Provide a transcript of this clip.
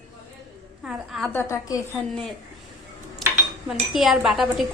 আর আদাটাকে এখানে মানে কে আর বাটাবাটি।